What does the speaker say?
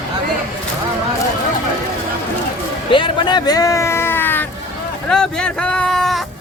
ભેર બને ભેર. હેલો, ભેર ખાવા.